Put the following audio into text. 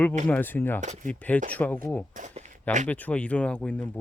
뭘 보면 알 수 있냐? 이 배추하고 양배추가 일어나고 있는.